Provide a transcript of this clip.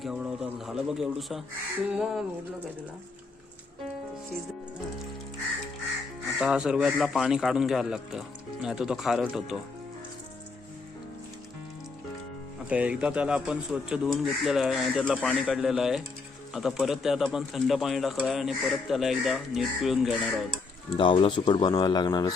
केवढा होता झालं बघ एवढूसा. मग बोललो काय तुला? आता हा सर्वातला पाणी काढून घ्यायला लागतं, नाही तर तो खारट होतो. आता एकदा त्याला आपण स्वच्छ धुवून घेतलेला आहे आणि त्यातला पाणी काढलेलं आहे. आता परत त्यात आपण थंड पाणी टाकलं आहे आणि परत त्याला एकदा नीट पिळून घेणार आहोत. डावला सुकट बनवायला लागणार.